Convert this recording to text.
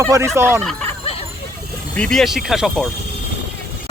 সফর is on, BBA শিক্ষা সফর।